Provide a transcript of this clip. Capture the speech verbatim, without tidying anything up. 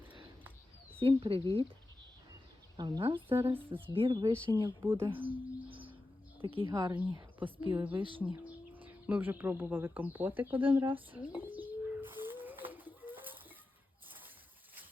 Всім привіт! А в нас зараз збір вишеньок буде. Такі гарні поспіли вишні. Ми вже пробували компотик один раз.